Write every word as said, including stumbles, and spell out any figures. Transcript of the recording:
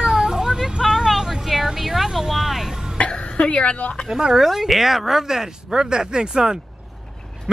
Move your car over, Jeremy. You're on the line. You're on the line. Am I really? Yeah, rev that, rev that thing, son.